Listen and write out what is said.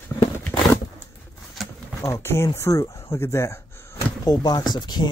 Oh, canned fruit. Look at that. Whole box of canned.